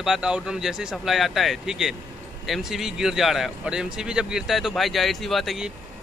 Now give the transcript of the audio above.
बाद आउटडोर में जैसे ही सप्लाई आता है, ठीक है, MCB गिर जा रहा है। और MCB जब गिरता है तो भाई जाहिर सी बात है कि